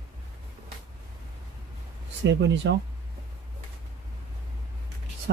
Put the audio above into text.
세 번이죠.